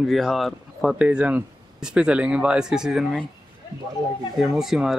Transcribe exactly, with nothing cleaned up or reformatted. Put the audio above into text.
विहार फतेहजंग, इस पे चलेंगे बारिश के सीजन में। ये मौसी मार।